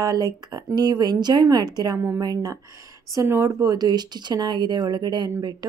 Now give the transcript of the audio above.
Like ನೀವು enjoy ಮಾಡ್ತೀರಾ ಮೂಮೆಂಟ್ನ. So ನೋಡ್ಬೋದು ಎಷ್ಟು ಚೆನ್ನಾಗಿದೆ ಒಳಗಡೆ ಅಂದ್ಬಿಟ್ಟು.